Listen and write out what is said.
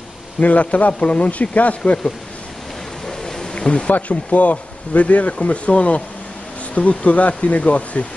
Nella trappola non ci casco, ecco, vi faccio un po' vedere come sono strutturati i negozi.